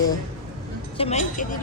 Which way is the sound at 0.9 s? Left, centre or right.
Centre.